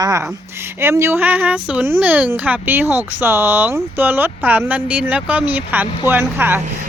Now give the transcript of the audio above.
MU 5501ค่ะ ปี 62 ตัวรถผ่านดันดินแล้วก็มีผานพวนค่ะ